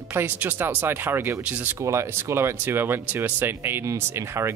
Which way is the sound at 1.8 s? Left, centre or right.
Right.